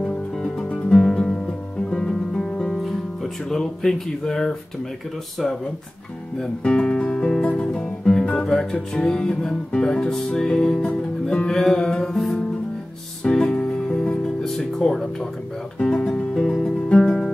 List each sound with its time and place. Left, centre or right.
0.0 s music: centre
2.8 s speech: centre
6.3 s speech: centre
8.3 s music: centre
14.4 s speech: centre
15.8 s music: centre